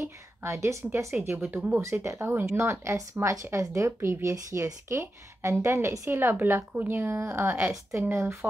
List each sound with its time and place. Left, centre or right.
0.0 s a woman's voice: right
1.1 s speech: centre
1.8 s a woman's voice: right